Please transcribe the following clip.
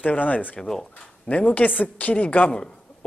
対売らないですけど、眠気すっきりガム。